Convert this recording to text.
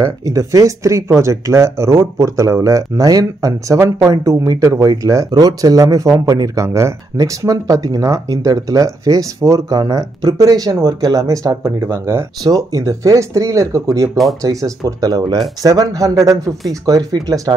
இந்த ஃபேஸ் 3 ப்ராஜெக்ட்ல ரோட் பொறுத்தளவுல 9 and 7.2 metre வைட்ல roads எல்லாமே ஃபார்ம் பண்ணிருக்காங்க. நெக்ஸ்ட் மந்த் பாத்தீங்கன்னா இந்த இடத்துல ஃபேஸ் 4க்கான ப்ரிப்பரேஷன் ஒர்க் எல்லாமே ஸ்டார்ட் பண்ணிடுவாங்க. ஸோ இந்த ஃபேஸ் 3ல இருக்கக்கூடிய பிளாட் சைசஸ் பொறுத்தளவுல 750 ஸ்கொயர் ஃபீட்ல ஸ்டார்ட்.